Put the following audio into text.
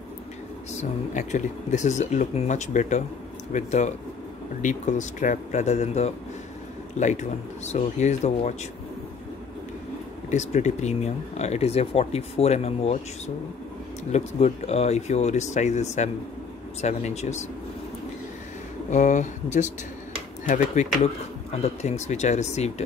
So actually this is looking much better with the deep color strap rather than the light one. So here is the watch. It is pretty premium. It is a 44 mm watch, so looks good if your wrist size is 7 inches. Just have a quick look on the things which I received.